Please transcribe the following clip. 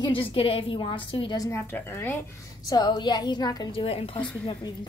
He can just get it if he wants to. He doesn't have to earn it. So yeah, he's not going to do it. And plus, we've never even